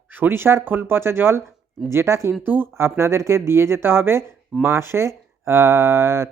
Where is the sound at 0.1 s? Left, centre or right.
Right.